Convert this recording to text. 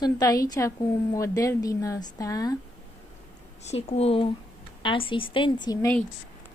Sunt aici cu un model din ăsta și cu asistenții mei.